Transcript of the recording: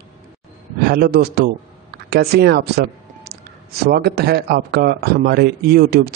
Hello दोस्तों, कैसे हैं आप सब। स्वागत है आपका हमारे YouTube।